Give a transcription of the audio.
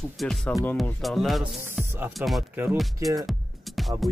Super salon, o'rtoqlar, avtomat коробка.